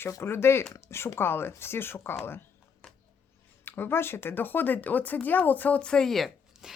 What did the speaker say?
Щоб людей шукали, всі шукали. Ви бачите, доходить, оце дьявол, це оце є.